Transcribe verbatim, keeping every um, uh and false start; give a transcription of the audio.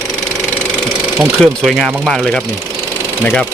ห้องเครื่องสวยงามมากๆเลยครับนี่ นะครับ